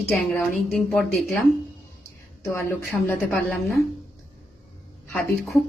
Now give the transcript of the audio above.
ট্যাংরা অনেকদিন পর দেখলাম, তো আর লোভ সামলাতে পারলাম না। হাবির খুব।